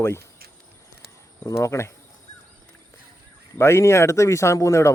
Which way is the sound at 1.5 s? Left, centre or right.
Left.